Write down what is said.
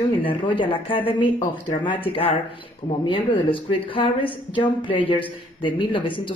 En la Royal Academy of Dramatic Art como miembro de los Great Harris Young Players de 1900.